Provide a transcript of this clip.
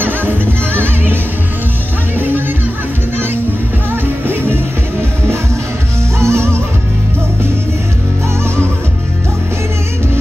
House tonight. Party people in the house tonight. Party people in the house. Oh, go get it. Oh, go get it.